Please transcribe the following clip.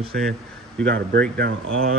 I'm saying? You got to break down all